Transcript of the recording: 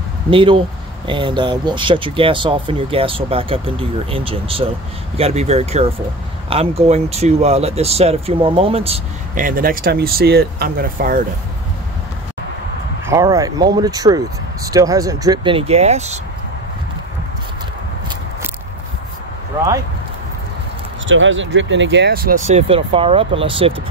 needle and won't shut your gas off, and your gas will back up into your engine. So you got to be very careful. I'm going to let this set a few more moments, and the next time you see it, I'm going to fire it up. All right, moment of truth. Still hasn't dripped any gas. Right? Still hasn't dripped any gas. Let's see if it'll fire up, and let's see if the